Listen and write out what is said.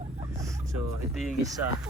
So ito yung isa.